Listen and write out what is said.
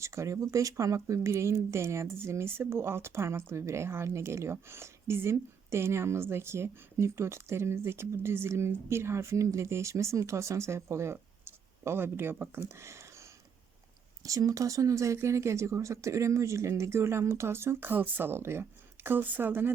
Çıkarıyor. Bu 5 parmaklı bir bireyin DNA dizilimi ise bu 6 parmaklı bir birey haline geliyor. Bizim DNA'mızdaki, nükleotitlerimizdeki bu dizilimin bir harfinin bile değişmesi mutasyon sebep olabiliyor bakın. Şimdi mutasyon özelliklerine gelecek olursak da üreme hücrelerinde görülen mutasyon kalıtsal oluyor. Kalıtsal da ne